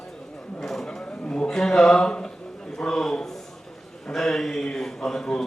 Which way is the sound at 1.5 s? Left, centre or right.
Centre.